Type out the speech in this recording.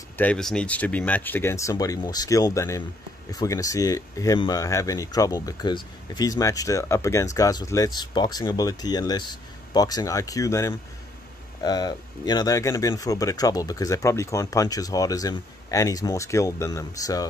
Davis needs to be matched against somebody more skilled than him if we're going to see him have any trouble, because if he's matched up against guys with less boxing ability and less boxing IQ than him, you know, they're going to be in for a bit of trouble because they probably can't punch as hard as him, and he's more skilled than them. So